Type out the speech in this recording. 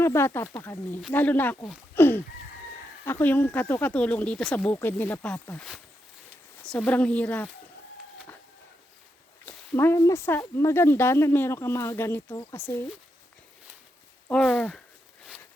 Bata pa kami, lalo na ako. Ako yung katukatulong dito sa bukid nila Papa. Sobrang hirap. Maganda na meron kang mga ganito kasi or.